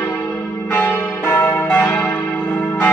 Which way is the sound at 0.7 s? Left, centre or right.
Left.